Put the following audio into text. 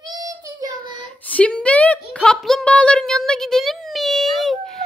Şimdi kaplumbağaların yanına gidelim mi?